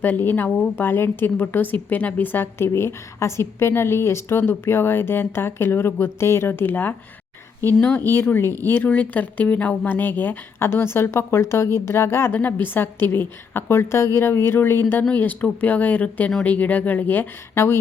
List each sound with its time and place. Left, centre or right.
0.0 s speech: left
8.0 s speech: left